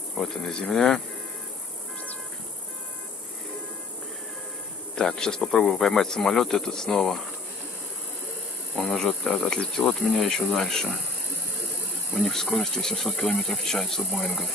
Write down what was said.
Вот она земля. Так, сейчас попробую поймать самолет этот снова. Он уже отлетел от меня еще дальше. У них скорость 800 км в час у Боингов.